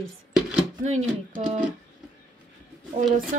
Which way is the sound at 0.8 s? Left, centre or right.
Right.